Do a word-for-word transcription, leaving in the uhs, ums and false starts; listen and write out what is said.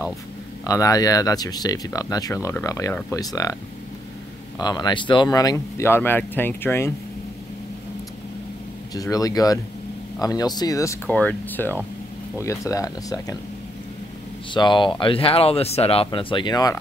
Uh, that, yeah, that's your safety valve. That's your unloader valve. I gotta replace that. Um, and I still am running the automatic tank drain, which is really good. I mean, you'll see this cord too. We'll get to that in a second. So I had all this set up, and it's like, you know what?